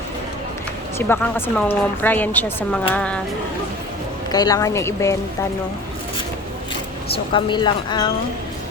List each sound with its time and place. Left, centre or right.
0.9 s speech: centre
4.3 s speech: centre
7.3 s speech: centre